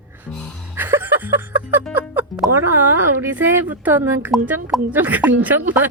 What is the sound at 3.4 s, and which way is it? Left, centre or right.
Speech, right.